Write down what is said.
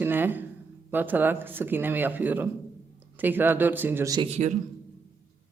İçine batarak sık iğnemi yapıyorum. Tekrar 4 zincir çekiyorum.